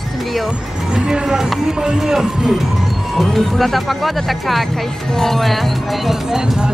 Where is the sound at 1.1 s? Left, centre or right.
Centre.